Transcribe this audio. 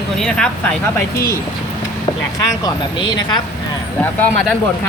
ตัวนี้นะครับใส่เข้าไปที่ แหลกข้างก่อนแบบนี้นะครับแล้วก็มาด้านบนครับ